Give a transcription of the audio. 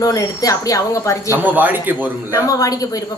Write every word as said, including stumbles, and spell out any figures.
இன்னொன்னு எடுத்து அப்படியே அவங்க பரிச்சயம் நம்ம வாடிக்கை போறோம்ல. நம்ம வாடிக்கை போயிருப்போம்.